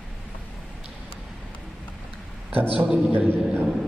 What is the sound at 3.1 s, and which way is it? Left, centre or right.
Speech, right.